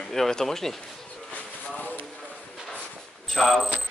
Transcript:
Jo, je to možný. Čau.